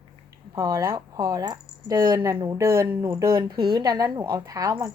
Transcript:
พอแล้วพอแล้ว เดินนะหนูเดินหนูเดินพื้นนะแล้วหนูเอาเท้ามา